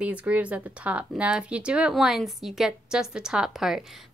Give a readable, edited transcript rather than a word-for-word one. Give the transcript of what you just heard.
These grooves at the top. Now if you do it once, you get just the top part.